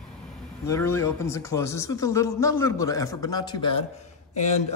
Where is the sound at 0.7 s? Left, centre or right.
Centre.